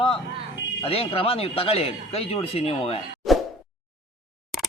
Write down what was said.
ಅದೇನು ಕ್ರಮ ನೀವು ತಗೊಳ್ಳಿ, ಕೈ ಜೋಡಿಸಿ ನೀವು.